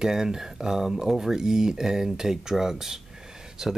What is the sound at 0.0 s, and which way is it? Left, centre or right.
Speech, centre.